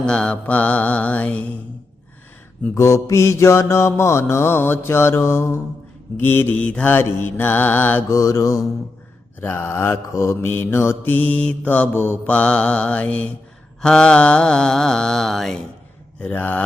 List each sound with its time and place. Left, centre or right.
0.0 s mantra: centre
2.7 s mantra: left
6.7 s mantra: centre
6.9 s mantra: left
8.1 s mantra: left
9.4 s mantra: left; by 15.5 s centre
16.3 s mantra: left